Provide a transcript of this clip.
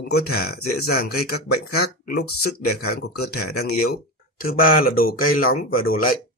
Cũng có thể dễ dàng gây các bệnh khác lúc sức đề kháng của cơ thể đang yếu. Thứ ba là đồ cay nóng và đồ lạnh.